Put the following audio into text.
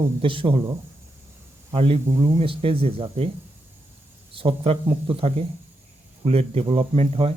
উদ্দেশ্য হলো early Bloom স্টেজে যাতে ছত্রাকমুক্ত থাকে, ফুলের ডেভেলপমেন্ট হয়।